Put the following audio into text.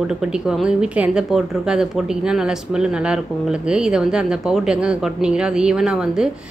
கொட்டிக்குவாங்க. வீட்டில் எந்த பவுட்ரு இருக்கோ அதை போட்டிங்கன்னா நல்லா ஸ்மெல்லு நல்லாயிருக்கும் உங்களுக்கு. இதை வந்து அந்த பவுட்ரு எங்கே கொட்டினீங்களோ அது ஈவனாக வந்து.